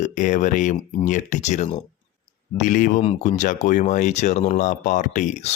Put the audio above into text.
ഏവരെയും ഞെട്ടിച്ചിരുന്നു. ദിലീപും കുഞ്ചാക്കോയുമായി ചേർന്നുള്ള പാർട്ടി.